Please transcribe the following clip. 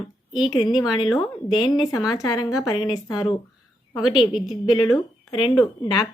ఈ క్రింది వానిలో దేన్ని సమాచారంగా పరిగణిస్తారు? 1 విద్యుత్ బిల్లులు, 2 డాక్.